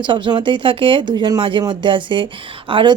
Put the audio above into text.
সবসময়তেই থাকে, দুজন মাঝে মধ্যে আসে। আরও।